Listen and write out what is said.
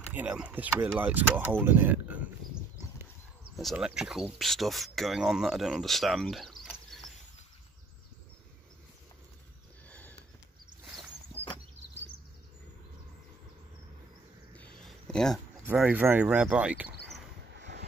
You know, this rear light's got a hole in it, and there's electrical stuff going on that I don't understand. Yeah, very, very rare bike.